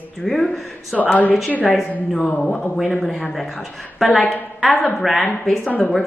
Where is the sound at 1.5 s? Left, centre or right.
Left.